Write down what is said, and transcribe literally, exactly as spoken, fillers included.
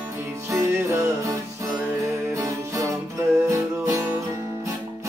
Quisiera ser un San Pedro.